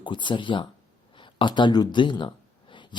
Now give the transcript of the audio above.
Царя, а та людина,